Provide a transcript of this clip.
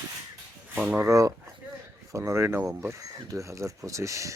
15ই November 2025।